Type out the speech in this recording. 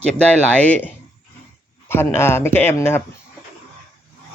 เก็บได้หลาย พันเมกะแอมป์นะครับ